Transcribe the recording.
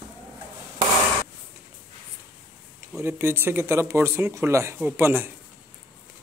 और ये पीछे की तरफ पोर्शन खुला है, ओपन है।